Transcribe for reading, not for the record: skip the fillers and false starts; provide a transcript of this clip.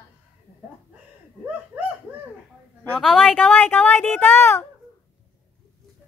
Oh, kaway, kaway, kaway dito!